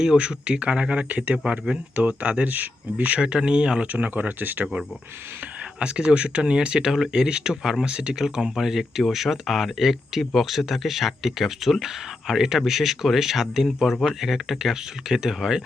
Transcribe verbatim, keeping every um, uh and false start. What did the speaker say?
এই ওষুধটি কারা কারা খেতে পারবেন, তো তাদের বিষয়টা নিয়ে আলোচনা করার চেষ্টা করব। আজকে যে ওষুধটা নিয়ে এসেছি এটা হলো এরিস্টো ফার্মাসিউটিক্যাল কোম্পানির একটি ওষুধ, আর একটি বক্সে থাকে ষাটটি ক্যাপসুল। আর এটা বিশেষ করে সাত দিন পর পর এক একটা ক্যাপসুল খেতে হয়।